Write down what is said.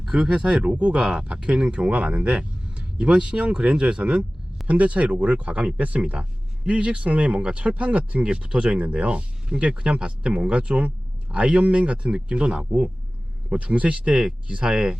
그 회사의 로고가 박혀 있는 경우가 많은데 이번 신형 그랜저에서는 현대차의 로고를 과감히 뺐습니다. 일직선에 뭔가 철판 같은 게 붙어져 있는데요. 이게 그냥 봤을 때 뭔가 좀 아이언맨 같은 느낌도 나고 뭐 중세시대 기사의